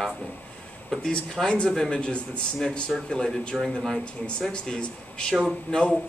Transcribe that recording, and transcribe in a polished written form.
Happening. But these kinds of images that SNCC circulated during the 1960s showed no